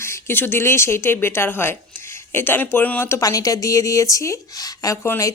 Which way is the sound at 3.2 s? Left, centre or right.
Left.